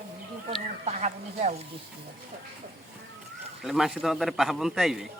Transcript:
Video করবো, পাহা বনি হ্যাঁ উদ্দেশ্য। তাহলে মানুষ তোমাদের পাহা বনতে আইবে।